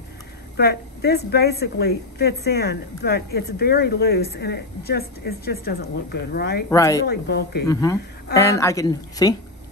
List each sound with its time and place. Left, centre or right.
0.6 s a woman's voice: left
6.7 s speech: centre
7.1 s a woman's voice: left
7.6 s speech: centre